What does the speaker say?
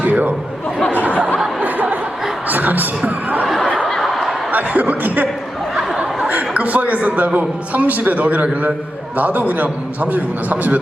예요. 30. 아, 여기에 급하게 쓴다고 30에 넉이라길래 나도 그냥 30이구나 30에.